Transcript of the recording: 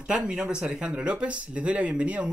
Están? Mi nombre es Alejandro López, les doy la bienvenida a un